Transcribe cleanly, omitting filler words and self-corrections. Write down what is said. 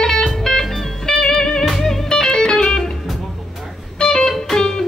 (no speech)